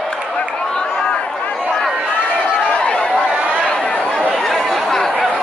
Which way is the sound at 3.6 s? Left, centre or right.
Left.